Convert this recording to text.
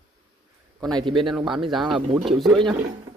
Con này thì bên em đang bán với giá là 4,5 triệu nhá.